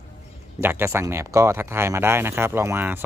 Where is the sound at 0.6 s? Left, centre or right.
Centre.